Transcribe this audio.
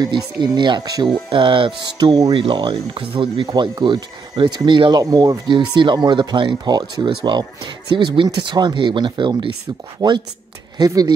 This in the actual storyline because I thought it'd be quite good. And it's going to be a lot more of you see a lot more of the plane in part 2 as well. See, it was winter time here when I filmed this, so quite heavily.